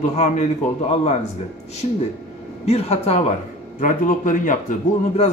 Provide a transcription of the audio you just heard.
Hamilelik oldu Allah'ın izniyle. Şimdi bir hata var. Radyologların yaptığı. Bunu biraz